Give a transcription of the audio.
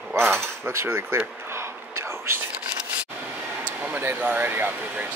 Wow, looks really clear. Toast. Well, my day's already off to a great